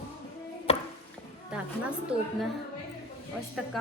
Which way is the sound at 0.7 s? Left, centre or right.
Centre.